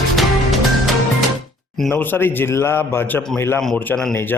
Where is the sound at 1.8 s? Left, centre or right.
Centre.